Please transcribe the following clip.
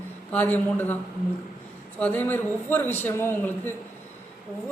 பாதி அமௌண்ட்டு தான் உங்களுக்கு. ஸோ அதேமாதிரி ஒவ்வொரு விஷயமும் உங்களுக்கு ஒவ்வொரு.